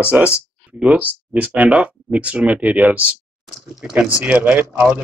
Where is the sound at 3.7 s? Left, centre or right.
Centre.